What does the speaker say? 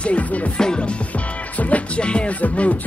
For the fader. So let your hands emerge.